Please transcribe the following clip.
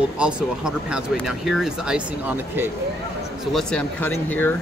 Also 100 pounds of weight. Now here is the icing on the cake. So let's say I'm cutting here.